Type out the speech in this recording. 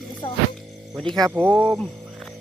สวัสดีครับผม